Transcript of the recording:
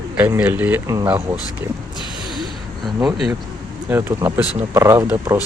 Емілі Нагоскі. Ну і тут написано: "Правда про